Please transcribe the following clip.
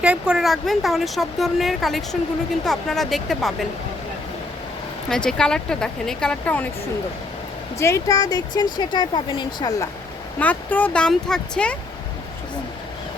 Subscribe করে রাখবেন, তাহলে সব ধরনের কালেকশনগুলো কিন্তু আপনারা দেখতে পাবেন। এই যে কালারটা দেখেন, এই কালারটা অনেক সুন্দর। যেইটা দেখছেন সেটাই পাবেন ইনশাল্লাহ। মাত্র দাম থাকছে।